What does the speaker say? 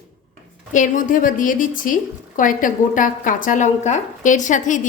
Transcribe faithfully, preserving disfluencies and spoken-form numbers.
এর মধ্যে এবার দিয়ে দিচ্ছি কয়েকটা গোটা কাঁচা লঙ্কা। এর সাথেই।